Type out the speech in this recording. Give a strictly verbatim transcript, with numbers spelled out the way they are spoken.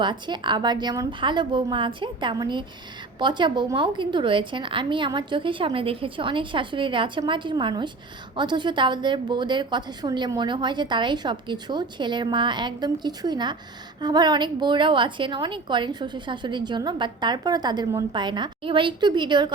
আছে, আবার যেমন ভালো বৌমা আছে তেমনই পচা বৌমাও কিন্তু রয়েছেন। আমি আমার চোখের সামনে দেখেছি অনেক শাশুড়িরা আছে মাটির মানুষ, অথচ তাদের বউদের কথা শুনলে মনে হয় যে তারাই সব কিছু, ছেলের মা একদম কিছুই না। আবার অনেক বউরাও আছেন অনেক করেন শ্বশুর শাশুড়ির জন্য, বাট তারপরও তাদের মন পায় না। এবার একটু ভিডিওর।